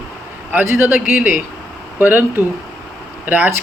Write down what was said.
अजितदादा गेले, परंतु राज.